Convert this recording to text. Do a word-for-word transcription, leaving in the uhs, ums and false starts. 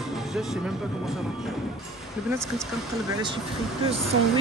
Déjà, je sais même pas comment ça marche. البنات، كنت كنقلب على شي friteuse.